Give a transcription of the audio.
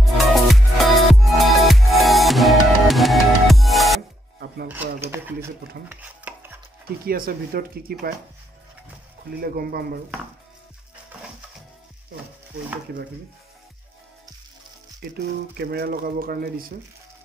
আপোনালোকৰ আগতে খুলিছোঁ প্ৰথম। কি কি আছে ভিতৰত, কি কি পায় খুলিলে গম পাম বাৰু। পৰিলে কিবা কিবি। এইটো কেমেৰা লগাবৰ কাৰণে দিছে।